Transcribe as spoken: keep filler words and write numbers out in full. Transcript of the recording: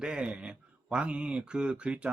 왕이 그 글자.